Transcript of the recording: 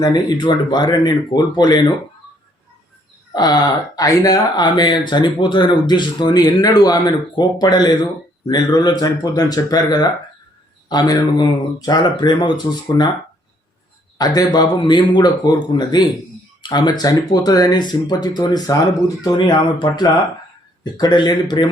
అని ఇటువంటి భార్యను నేను కోల్పోలేను. అయినా ఆమె చనిపోతుందనే ఉద్దేశంతో ఎన్నడూ ఆమెను కోప్పడలేదు. నెల రోజుల్లో చనిపోద్దని చెప్పారు కదా, ఆమెను చాలా ప్రేమగా చూసుకున్నా. అదే బాబు మేము కూడా కోరుకున్నది. ఆమె చనిపోతుందని సింపతితోని సానుభూతితోని ఆమె పట్ల ఎక్కడ లేని ప్రేమ.